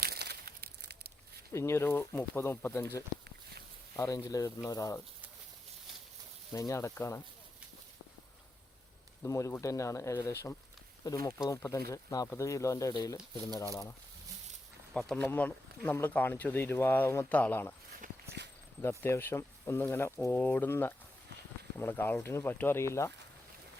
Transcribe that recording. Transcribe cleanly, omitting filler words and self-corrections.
ഇനിയൊരു 30-35 ആ റേഞ്ചിൽ വരുന്ന ഒരാൾ മെഞ്ഞ അടക്കാണ്. ഇത് മൂരിക്കുട്ടി തന്നെയാണ്. ഏകദേശം ഒരു 30-35 40 കിലോന്റെ ഇടയിൽ വരുന്ന ഒരാളാണ്. 10 എണ്ണം നമ്മൾ കാണിച്ചത് 20-ാമത്തെ ആളാണ്. ഇത് അത്യാവശ്യം ഒന്നിങ്ങനെ ഓടുന്ന, നമ്മുടെ കാളൂട്ടിന് പറ്റുമോ അറിയില്ല.